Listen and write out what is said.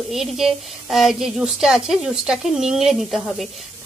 এর যে জুসটা আছে, জুসটাকে নিংড়ে নিতে হবে।